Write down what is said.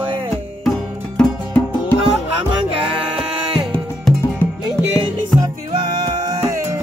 Oh, amanga. Injili safi wa.